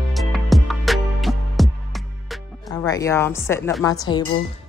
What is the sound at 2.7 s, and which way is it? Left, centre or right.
A woman's voice, centre.